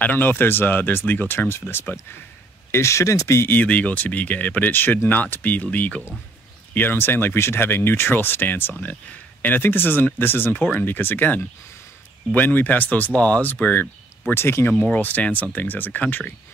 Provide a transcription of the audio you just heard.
I don't know if there's legal terms for this, but it shouldn't be illegal to be gay, but it should not be legal. You get what I'm saying? Like, we should have a neutral stance on it. And I think this is important because, again, when we pass those laws, we're taking a moral stance on things as a country.